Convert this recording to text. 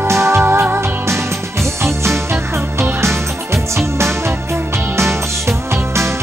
也不知道好不好，要请妈妈跟你说。